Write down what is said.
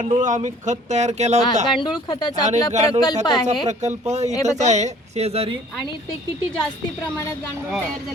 गांडूळ आम्ही खत तयार केला होता. गांडूळ खताचा आपला आणि गांडूळ खताचा प्रकल्प आहे. प्रकल्प इथंच बघा. आहे शेजारी. आणि ते किती जास्ती प्रमाणात गांडूळ तयार झाले.